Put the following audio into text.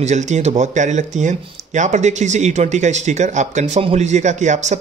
में जलती हैं तो बहुत प्यारी लगती हैं। यहाँ पर देख लीजिए E20 का स्टिकर, आप कंफर्म हो लीजिएगा कि आप सब।